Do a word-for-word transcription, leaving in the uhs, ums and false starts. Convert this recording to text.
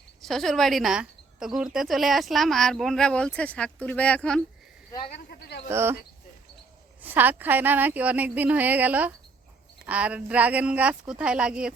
শ্বশুর বাড়ি না, তো ঘুরতে চলে আসলাম। আর বোনরা বলছে শাক তুলবে এখন, তো শাক খায় না নাকি অনেক দিন হয়ে গেল। আর ড্রাগন গাছ কোথায় লাগিয়ে।